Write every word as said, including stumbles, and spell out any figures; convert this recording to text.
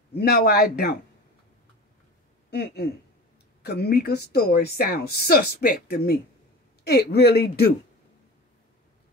No, I don't. Mm-mm. Kamika's story sounds suspect to me. It really do.